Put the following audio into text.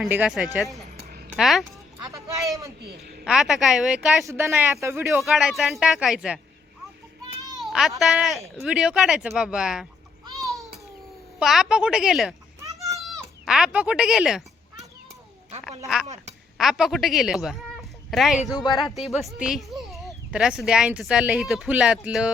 भांडी घासायच्यात. हा. आता काय आहे म्हणती? आता काय वय, काय सुद्धा नाही. आता व्हिडिओ काढायचा आणि टाकायचा. आता व्हिडिओ काढायचा बाबा. आपा कुठे गेलं? आपा कुठे गेलं? आपण लाथ मार. आपा कुठे गेलं? उभा राहीच, उभा राहते, बसती. तर असू दे, आईंचं चाललंय इथं फुलातलं.